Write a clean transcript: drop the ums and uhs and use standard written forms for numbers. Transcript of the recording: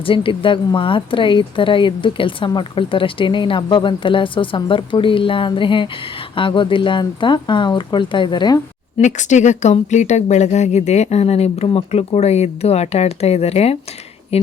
Urgent ಇದ್ದಾಗ ಮಾತ್ರ ಈ ಥರ ಎದ್ದು ಕೆಲಸ ಮಾಡ್ಕೊಳ್ತಾರೆ ಅಷ್ಟೇ. ಇನ್ನು ಹಬ್ಬ ಬಂತಲ್ಲ, ಸೊ ಸಾಂಬಾರು ಪುಡಿ ಇಲ್ಲ ಅಂದರೆ ಆಗೋದಿಲ್ಲ ಅಂತ ಹುರ್ಕೊಳ್ತಾ ಇದ್ದಾರೆ. ನೆಕ್ಸ್ಟ್ ಈಗ ಕಂಪ್ಲೀಟಾಗಿ ಬೆಳಗಾಗಿದೆ. ನನ್ನಿಬ್ಬರು ಮಕ್ಕಳು ಕೂಡ ಎದ್ದು ಆಟ ಆಡ್ತಾ ಇದ್ದಾರೆ.